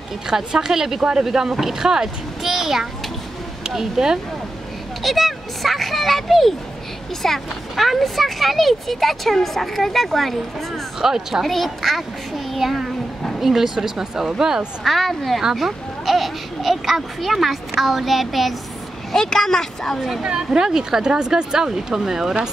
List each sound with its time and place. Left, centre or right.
0.3 s speech: centre
5.0 s speech: centre
11.0 s speech: centre
11.4 s a child's voice: centre
14.8 s speech: centre
19.1 s speech: centre
20.0 s speech: centre